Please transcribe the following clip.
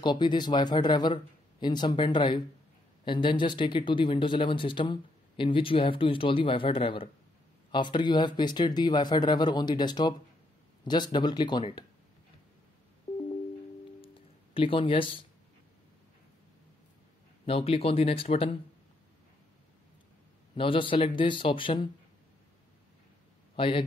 Copy this Wi-Fi driver in some pen drive and then just take it to the Windows 11 system in which you have to install the Wi-Fi driver. After you have pasted the Wi-Fi driver on the desktop, just double click on it. Click on yes. Now click on the next button. Now just select this option, I